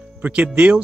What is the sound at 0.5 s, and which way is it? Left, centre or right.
Speech, right.